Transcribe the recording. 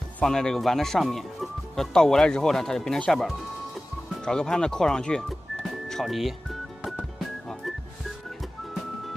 放在这个碗的上面，这倒过来之后呢，它就变成下边了。找个盘子扣上去，抄底。啊。